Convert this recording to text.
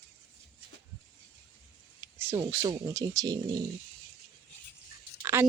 สูงสูงจริงๆ นี่ อัน